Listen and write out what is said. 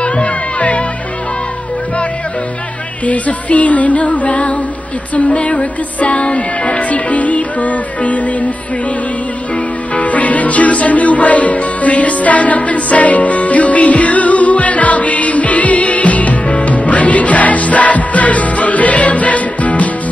There's a feeling around, it's America's sound, Pepsi people feeling free. Free to choose a new way, free to stand up and say, you be you and I'll be me. When you catch that thirst for living.